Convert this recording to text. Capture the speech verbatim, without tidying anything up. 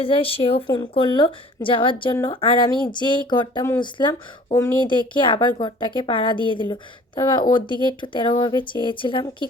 যায়, সেও ফোন করলো যাওয়ার জন্য। আর আমি যেই ঘরটা মুছলাম অমনি দেখে আবার ঘরটাকে পাড়া দিয়ে দিল। তবে ওর দিকে একটু তেরোভাবে চেয়েছিলাম কি।